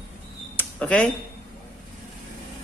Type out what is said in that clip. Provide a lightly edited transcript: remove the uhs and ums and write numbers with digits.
Oke.